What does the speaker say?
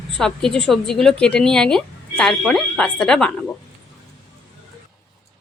সব কিছু সবজিগুলো কেটে নিয়ে আগে তারপরে পাস্তাটা বানাবো।